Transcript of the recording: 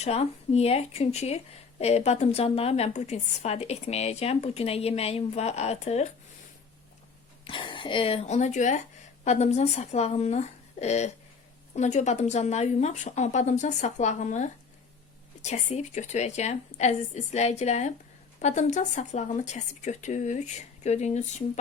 Niyə? Çünki badımcanları mən bu gün istifadə etməyəcəm. Bu günə yeməyim var artıq. Ona görə badımcan saplağını, ona görə badımcanları yumamışam, amma badımcan saplağımı kəsib götürəcəm. Əziz izləyicilərim, badımcan saplağını kəsib götürürük. Gördüyünüz kimi.